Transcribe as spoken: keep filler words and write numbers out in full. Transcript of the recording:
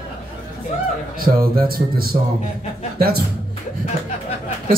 So that's what this song, that's...